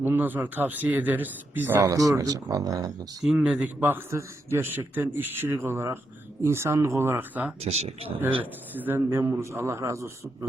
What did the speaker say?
Bundan sonra tavsiye ederiz. Biz de Sağ olasın gördük, hocam. Allah razı olsun. dinledik, baktık. Gerçekten işçilik olarak, insanlık olarak da. Teşekkür ederim. Evet, sizden memnunuz. Allah razı olsun.